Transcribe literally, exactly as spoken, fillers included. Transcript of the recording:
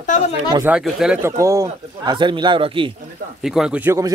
O sea que a usted le tocó hacer milagro aquí. Y con el cuchillo, ¿cómo se